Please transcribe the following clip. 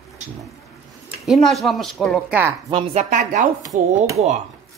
E nós vamos colocar, vamos apagar o fogo, ó.